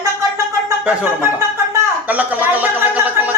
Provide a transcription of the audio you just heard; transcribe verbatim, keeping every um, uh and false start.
பேச விட மாட்டான். கள்ள கள்ள கள்ள கள்ள கள்ள கள்ள.